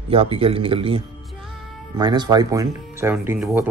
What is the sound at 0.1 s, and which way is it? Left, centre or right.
A man's voice, centre.